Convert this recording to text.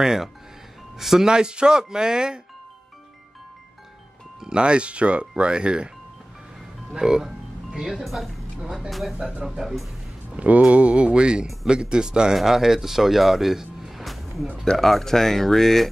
Ram. It's a nice truck, man. Nice truck right here. Oh. Que yo sepa, nomás tengo esta troca ahorita. Oh, wee. Look at this thing. I had to show you all this. The Octane red.